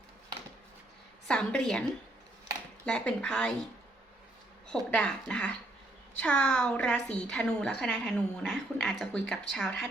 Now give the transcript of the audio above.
สามเหรียญ และเป็นไพ่ หกดาบนะคะ ชาวราศีธนูและคณาธนูนะ คุณอาจจะคุยกับชาวธาตุ